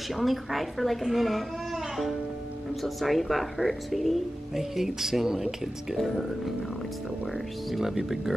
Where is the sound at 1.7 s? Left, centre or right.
Centre.